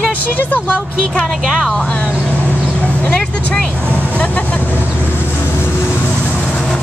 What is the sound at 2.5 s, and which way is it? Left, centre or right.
Vehicle, left.